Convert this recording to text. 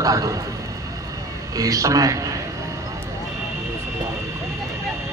बता दूं कि इस समय।